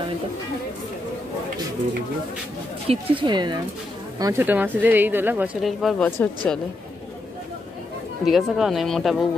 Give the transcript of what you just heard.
আমি তো কিচ্ছু ছেড়ে না। আমার ছোট মাসিদের এই দোলা বছরের পর বছর চলে। জিজ্ঞাসা করো না, মোটা বউ।